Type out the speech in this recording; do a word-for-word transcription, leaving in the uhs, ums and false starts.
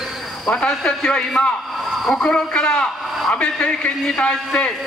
私たちは今、心から安倍政権に対して。